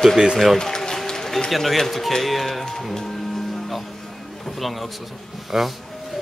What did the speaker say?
På isen i dag? Det gick ändå helt okej. Ja, på långa också. Så. Ja.